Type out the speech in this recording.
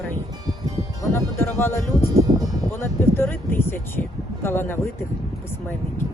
Вона подарувала людству понад 1500 талановитих письменників.